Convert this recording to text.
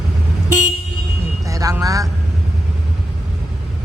แต่ดังนะ